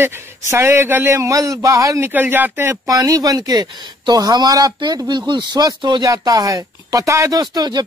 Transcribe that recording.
सड़े गले मल बाहर निकल जाते हैं पानी बन के, तो हमारा पेट बिल्कुल स्वस्थ हो जाता है। पता है दोस्तों, जब